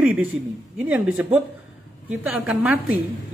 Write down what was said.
Di sini. Ini yang disebut kita akan mati.